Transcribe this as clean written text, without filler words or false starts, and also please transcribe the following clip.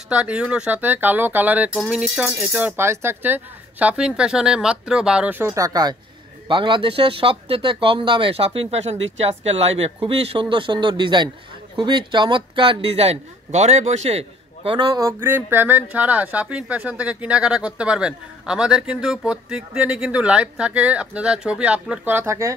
Mustard ইয়েলোর সাথে কালো কালারের কম্বিনেশন, এটার প্রাইস থাকছে শাফিন ফ্যাশনে মাত্র 1200 টাকায়। বাংলাদেশের সবচেয়ে কম দামে শাফিন ফ্যাশন দিচ্ছে আজকের লাইভে। খুবই সুন্দর সুন্দর ডিজাইন, খুবই চমৎকার ডিজাইন। ঘরে বসে কোনো অগ্রিম পেমেন্ট ছাড়া শাফিন ফ্যাশন থেকে কেনাকাটা করতে পারবেন। আমাদের কিন্তু প্রত্যেক দিনই কিন্তু লাইভ থাকে, আপনাদের ছবি আপলোড করা থাকে।